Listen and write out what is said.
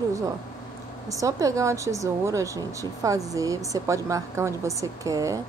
Ó. É só pegar uma tesoura, gente, e fazer. Você pode marcar onde você quer.